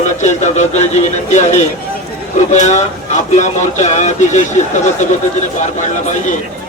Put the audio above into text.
पुनश्च एकदा कळकळीची विनंती आहे, कृपया आपला मोर्चा हा अतिशय शिस्तबद्ध पद्धतीने पार पाडला पाहिजे.